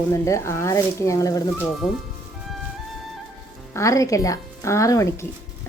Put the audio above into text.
പോകുന്നുണ്ട്. 6:30-ക്ക് ഞങ്ങൾ ഇവിടുന്ന് പോകും. 6:30-ക്കല്ല, 6 മണിക്ക്.